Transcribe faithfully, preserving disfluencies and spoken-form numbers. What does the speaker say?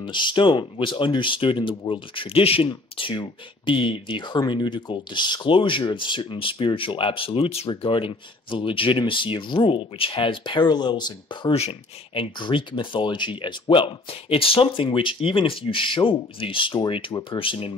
The stone was understood in the world of tradition to be the hermeneutical disclosure of certain spiritual absolutes regarding the legitimacy of rule, which has parallels in Persian and Greek mythology as well. It's something which, even if you show the story to a person in